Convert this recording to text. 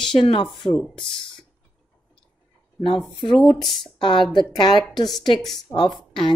Of fruits. Now, fruits are the characteristics of